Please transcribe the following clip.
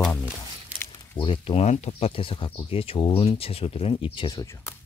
좋아합니다. 오랫동안 텃밭에서 가꾸기에 좋은 채소들은 잎채소죠.